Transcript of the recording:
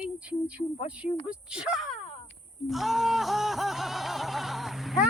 Ching ching.